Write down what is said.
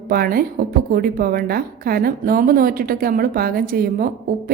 ഉപ്പാണ്, ഉപ്പ് കൂടി പോവണ്ട. കാരണം നോമ്പ് നോറ്റിട്ടൊക്കെ നമ്മൾ പാകം ചെയ്യുമ്പോൾ ഉപ്പിന്.